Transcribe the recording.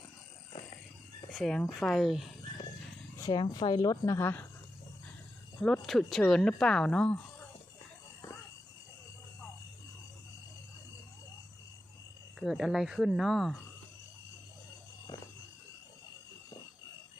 แสงไฟ แสงไฟรถนะคะ รถฉุกเฉินหรือเปล่าเนาะ เกิดอะไรขึ้นเนาะ